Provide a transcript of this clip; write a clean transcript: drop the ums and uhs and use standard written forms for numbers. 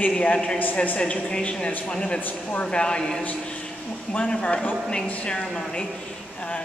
Pediatrics has education as one of its core values. One of our opening ceremony.